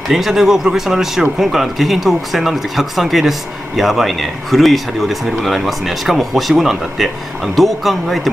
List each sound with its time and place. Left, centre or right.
0.1 s speech: centre